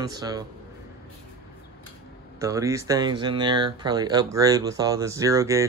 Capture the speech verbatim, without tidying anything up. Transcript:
So throw these things in there, probably upgrade with all this zero gauge.